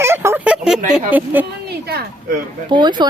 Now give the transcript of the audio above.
เอามุมไหนครับ มุมนี่จ้ะ เออ ปุ้ยฝน